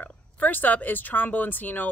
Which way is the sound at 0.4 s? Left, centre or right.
Left.